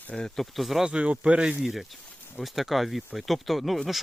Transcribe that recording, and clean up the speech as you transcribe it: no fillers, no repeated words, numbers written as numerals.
Тобто зразу його перевірять. Ось така відповідь. Тобто, ну що.